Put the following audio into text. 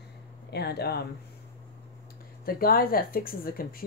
And the guy that fixes the computer.